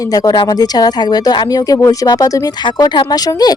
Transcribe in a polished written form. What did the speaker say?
চিন্তা করো আমাদের ছাড়া থাকবে। তো আমি ওকে বলছি বাবা তুমি থাকো ঠাম্মার সঙ্গে।